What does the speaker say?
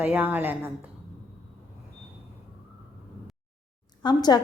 ह्या आळ्यानांत. आमच्या.